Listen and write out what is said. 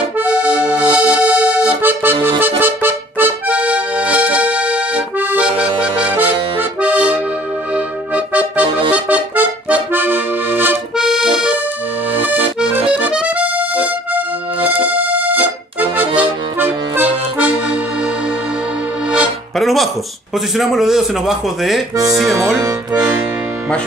Para los bajos, posicionamos los dedos en los bajos de si bemol mayor.